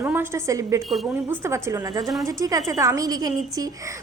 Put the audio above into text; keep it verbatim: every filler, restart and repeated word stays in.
মাসটা সেলিব্রেট করবো, উনি বুঝতে পারছিল না। যার জন্য বলছে ঠিক আছে, তো আমিই লিখে নিচ্ছি।